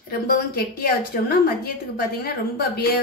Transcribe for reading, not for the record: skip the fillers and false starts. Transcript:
ரொம்பவும் கெட்டியாக வச்சிட்டோம்னா மதியத்துக்கு பார்த்தீங்கன்னா ரொம்ப அப்படியே.